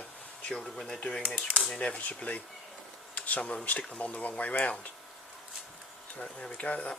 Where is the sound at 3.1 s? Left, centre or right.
Left.